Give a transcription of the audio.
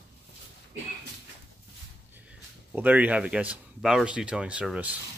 Well, there you have it, guys. Bauer's Detailing Service.